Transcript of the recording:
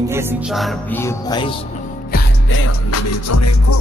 Guess he tryna be a patient. Goddamn, little bitch on that court.